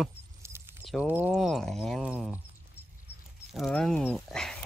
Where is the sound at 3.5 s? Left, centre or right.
Centre.